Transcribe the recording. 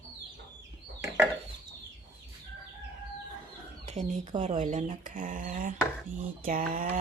แค่นี้ก็อร่อยแล้วนะคะ นี่จ้า